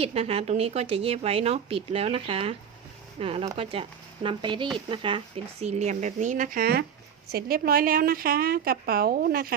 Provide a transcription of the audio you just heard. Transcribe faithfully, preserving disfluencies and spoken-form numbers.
นะคะ ตรงนี้ก็จะเย็บไว้เนาะปิดแล้วนะคะ อ่าเราก็จะนำไปรีดนะคะ เป็นสี่เหลี่ยมแบบนี้นะคะ เสร็จเรียบร้อยแล้วนะคะ กระเป๋านะคะ